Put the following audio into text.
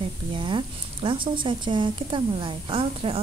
Ya. Langsung saja kita mulai. Soal tryout.